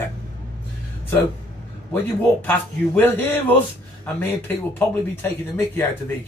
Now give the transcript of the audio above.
So when you walk past, you will hear us, and me and Pete will probably be taking the mickey out of each